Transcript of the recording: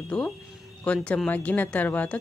కొంచెం మగ్గిన తర్వాత.